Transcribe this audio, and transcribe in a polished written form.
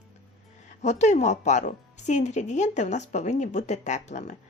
Готуємо опару. Всі інгредієнти у нас повинні бути теплими.